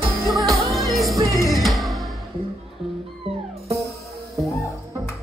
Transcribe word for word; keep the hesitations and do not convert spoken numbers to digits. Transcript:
You will always be.